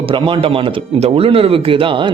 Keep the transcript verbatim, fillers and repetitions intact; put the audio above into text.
பிரம்மாண்டமானது. இந்த உள்ளுணர்வுக்கு தான்.